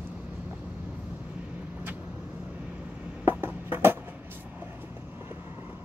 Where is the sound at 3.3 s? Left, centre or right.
Right.